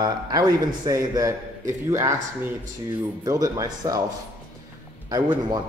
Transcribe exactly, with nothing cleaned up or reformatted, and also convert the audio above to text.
Uh, I would even say that if you asked me to build it myself, I wouldn't want